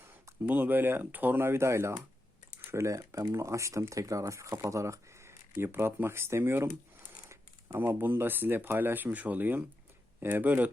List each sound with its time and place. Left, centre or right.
0.4 s speech: right
7.8 s speech: right